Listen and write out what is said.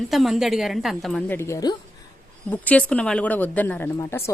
ఎంతమంది అడిగారంటే అంతమంది అడిగారు. బుక్ చేసుకున్న వాళ్ళు కూడా వద్దన్నారనమాట. సో.